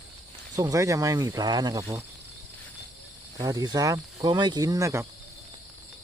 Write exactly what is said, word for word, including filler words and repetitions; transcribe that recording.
สงสัยจะไม่มีปลานะครับผม กาที่สามก็ไม่กินนะครับ